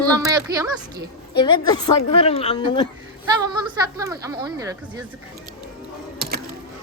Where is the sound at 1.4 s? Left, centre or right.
Centre.